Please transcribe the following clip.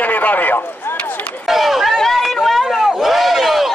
نضالية.